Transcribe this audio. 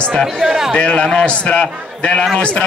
Della nostra.